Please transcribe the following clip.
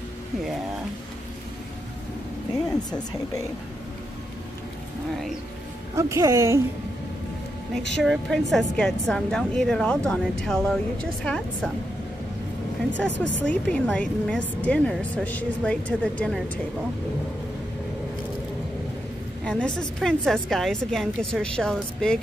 Yeah. Dan says, hey, babe. All right. Okay. Make sure Princess gets some. Don't eat it all, Donatello. You just had some. Princess was sleeping late and missed dinner, so she's late to the dinner table. And this is Princess, guys, again, because her shell is big.